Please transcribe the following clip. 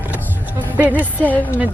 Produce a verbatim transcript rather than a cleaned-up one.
Beni sevmedi.